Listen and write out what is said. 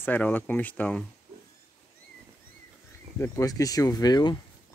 Acerola como estão. Depois que choveu,